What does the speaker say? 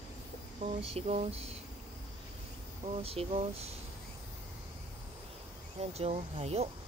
ゴシゴシ。ゴシゴシ。にゃんちゅんおはよう。